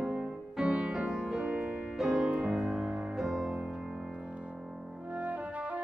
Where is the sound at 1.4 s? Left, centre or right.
Right.